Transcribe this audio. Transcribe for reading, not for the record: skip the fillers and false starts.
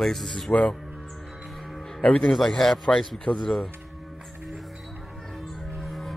Places as well. Everything is like half price because of the.